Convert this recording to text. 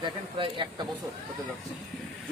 দেখেন প্রায় একটা বছর হতে যাচ্ছে।